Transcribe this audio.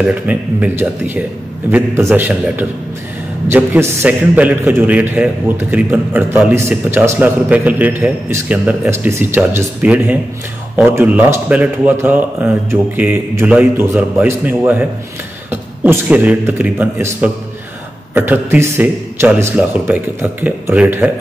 Ballot में मिल जाती है with possession letter. जबकि सेकंड बैलेट का जो रेट है वो तकरीबन 48 से 50 लाख रुपए का रेट है। इसके अंदर STC charges paid हैं। और जो लास्ट बैलेट हुआ था जो कि जुलाई 2022 में हुआ है, उसके रेट तकरीबन इस वक्त 38 से 40 लाख रुपए तक के रेट है।